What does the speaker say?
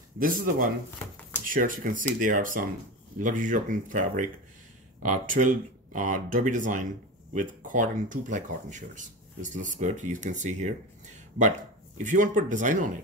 This is the one shirts. You can see they are some luxury European fabric, twilled dobby design with cotton, 2-ply cotton shirts. This looks good. You can see here. But if you want to put design on it,